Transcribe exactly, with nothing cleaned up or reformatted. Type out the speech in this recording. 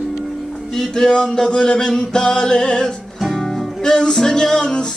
Y te han dado elementales enseñanzas.